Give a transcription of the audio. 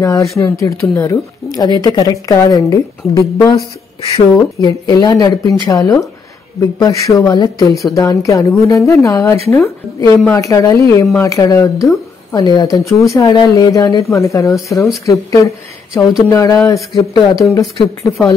నాగార్జున తిడుతున్నారు. అదైతే కరెక్ట్ కాదండి. Big boss show ఎలా నడిపించాలో big boss show వాళ్ళకి తెలుసు. దానికి అనుగుణంగా నాగార్జున ఏం మాట్లాడాలి ఏం మాట్లాడవద్దు అనేది అతను చూసాడా లేదా అనేది మనకు అనవసరం. స్క్రిప్టెడ్ చదువుతున్నాడా, స్క్రిప్ట్ అతను కూడా స్క్రిప్ట్ ఫాలో.